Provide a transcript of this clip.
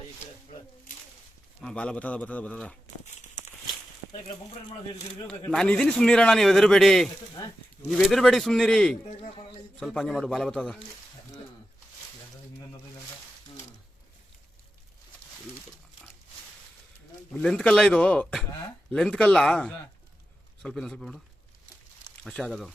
ಹಾಂ, ಬಾಲ ಬತ್ತದ ಬತ್ತದ ಬತ್ತದ. ನಾನು ಇದೀನಿ, ಸುಮ್ಮನಿರ. ನೀವು ಹೆದರಬೇಡಿ, ನೀವು ಹೆದರಬೇಡಿ, ಸುಮ್ಮನಿರಿ. ಸ್ವಲ್ಪ ಹಂಗೆ ಮಾಡು, ಬಾಲ ಬತ್ತದ. ಲೆಂತ್ ಕಲ್ಲ ಇದು, ಲೆಂತ್ ಕಲ್ಲ. ಸ್ವಲ್ಪ ಇನ್ನೊಂದು ಸ್ವಲ್ಪ ಮಾಡು, ಅಷ್ಟೇ ಆಗೋದು.